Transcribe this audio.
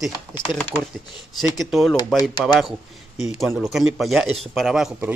Este recorte, sé que todo lo va a ir para abajo y cuando lo cambie para allá, esto para abajo, pero